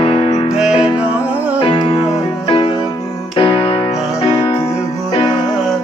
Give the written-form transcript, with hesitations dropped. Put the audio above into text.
फैला हुआ वो हाथ हो।